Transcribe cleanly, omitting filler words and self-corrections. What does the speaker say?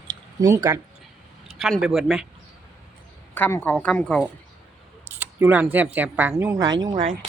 ยุงกัด คันไปเบิดแหม ค่ำเข้า ค่ำเข้า อยู่ร้านแซ่บแสบปาก ยุงหลาย ยุงหลาย